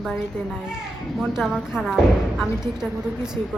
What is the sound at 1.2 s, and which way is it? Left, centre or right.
Speech, centre.